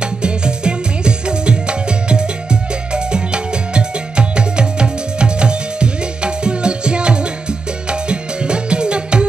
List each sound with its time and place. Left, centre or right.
0.0 s music: right